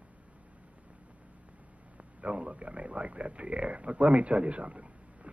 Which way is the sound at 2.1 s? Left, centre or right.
Right.